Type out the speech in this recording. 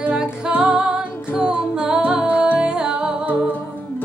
That I can't call my own.